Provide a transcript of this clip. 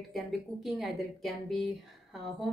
It can be cooking, either it can be home.